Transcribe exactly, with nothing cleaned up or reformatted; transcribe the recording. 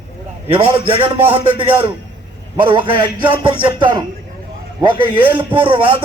ఇవాళ జగన్మోహన్ రెడ్డి గారు, మరి ఒక ఎగ్జాంపుల్ చెప్తాను. ఒక ఏల్పూరు రాజ.